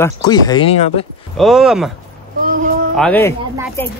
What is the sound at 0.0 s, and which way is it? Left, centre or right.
A man's voice, centre.